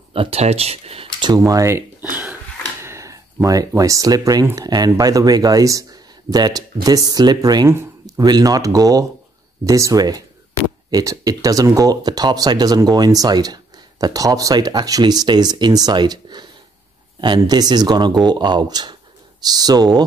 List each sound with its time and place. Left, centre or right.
0.2 s speech: right
1.4 s speech: right
2.8 s a sound: right
3.4 s speech: right